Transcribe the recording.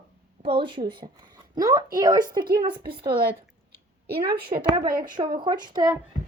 Получився. Ну, і ось такий у нас пістолет. І нам ще треба, якщо ви хочете,